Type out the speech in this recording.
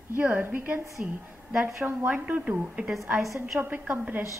Here we can see that from 1 to 2 it is isentropic compression.